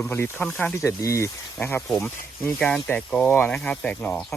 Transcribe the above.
ผลิตค่อนข้างที่จะดีนะครับผมมีการแตกกอนะครับ แตกหน่อค่อน